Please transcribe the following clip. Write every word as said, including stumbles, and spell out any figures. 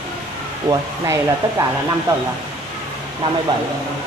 Ủa, này là tất cả là năm tầng à? năm mươi bảy.